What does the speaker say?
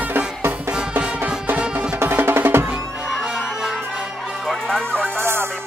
Cortar, cortar a la misma.